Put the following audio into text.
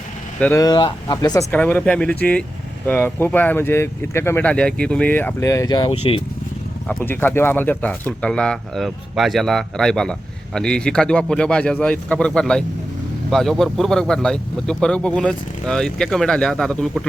तर आपल्या सबस्क्रायबर फॅमिलीची खूप आहे, म्हणजे इतक्या कमेंट आल्या की तुम्ही आपल्या ह्याच्याविषयी आपण जी खाद्य आम्हाला देता सुलतानला, भाज्याला, रायबाला, आणि ही खाद्य वापरल्या भाज्याचा इतका फरक पडला आहे, भाज्यावर भरपूर फरक पडला आहे. मग तो फरक बघूनच इतक्या कमेंट आल्या. दादा, तुम्ही कुठलं?